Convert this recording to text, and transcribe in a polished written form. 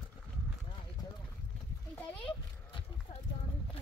نه، ایتری؟ ایتری؟